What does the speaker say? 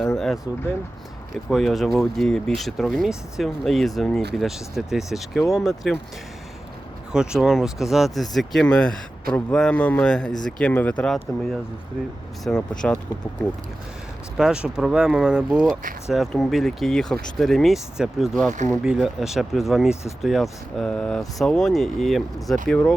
NS1, якою я вже володію більше 3 місяців, наїздив в ній біля 6 тисяч кілометрів. Хочу вам розказати, з якими проблемами і з якими витратами я зустрівся на початку покупки. Спершу проблема в мене була, це автомобіль, який їхав 4 місяці, плюс два автомобіля, ще плюс 2 місяці стояв в салоні, і за півроку.